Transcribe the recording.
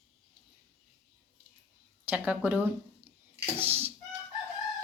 ചക്കക്കുരു.